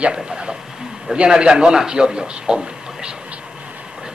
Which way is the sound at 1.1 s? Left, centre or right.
Right.